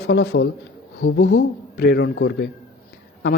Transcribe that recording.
ফলাফল হুবহু প্রেরণ করবে।